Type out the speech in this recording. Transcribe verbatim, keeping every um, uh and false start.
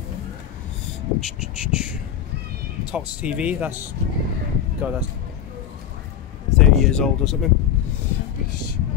Tots T V, that's, God, that's thirty years old or something.